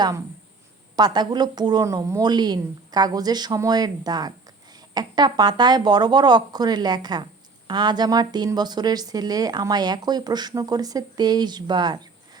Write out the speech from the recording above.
পাতাগুলো পুরনো, মলিন, কাগজে সময়ের দাগ। একটা পাতায় বড় বড় অক্ষরে লেখা, আজ আমার 3 বছরের ছেলে আমায় একই প্রশ্ন করেছে 23 বার।